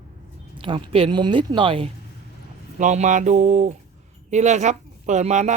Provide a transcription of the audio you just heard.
เปลี่ยนมุมนิดหน่อย ลองมาดู นี่เลยครับ เปิดมาหน้า